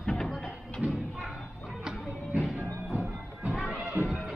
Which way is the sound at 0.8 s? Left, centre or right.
Right.